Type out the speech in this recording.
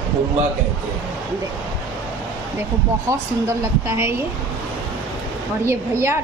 कुंभा कहते हैं। देखो बहुत सुंदर लगता है ये। और ये भैया।